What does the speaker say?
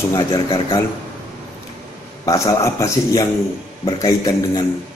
Langsung aja rekan-rekan, pasal apa sih yang berkaitan dengan